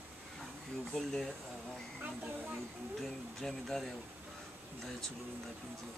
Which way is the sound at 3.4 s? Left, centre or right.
Centre.